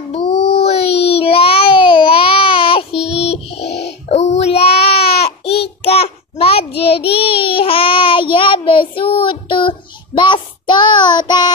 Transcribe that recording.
Ilallahi ulaika majriha yabsutu bastata.